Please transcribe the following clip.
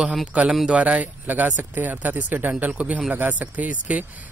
हम कलम द्वारा लगा सकते हैं, अर्थात इसके डंठल को भी हम लगा सकते हैं। इसके